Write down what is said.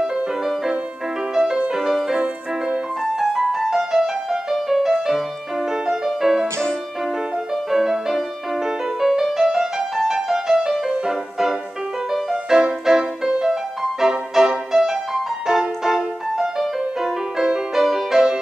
(no speech)